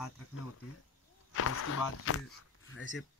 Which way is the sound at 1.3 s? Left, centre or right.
Left.